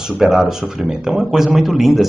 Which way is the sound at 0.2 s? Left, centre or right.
Centre.